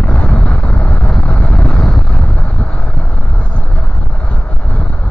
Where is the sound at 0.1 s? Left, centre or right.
Left.